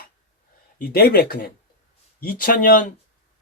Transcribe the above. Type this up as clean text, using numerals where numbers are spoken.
이 데이브레이크는 2000년